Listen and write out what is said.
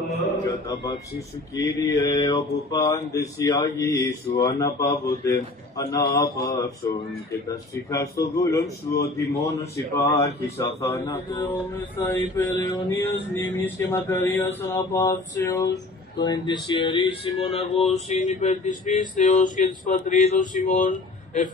Κατάπαυσή σου, Κύριε, όπου πάντες οι Άγιοι σου αναπαύονται, ανάπαυσον και τας ψυχάς των δούλων σου, ότι μόνος υπάρχεις αθάνατος. Δεόμεθα υπέρ αιωνίας μνήμης και μακαρίας αναπαύσεως των εν τοις ιεροίς ημών αγώσιν υπέρ της πίστεως και της πατρίδος ημών.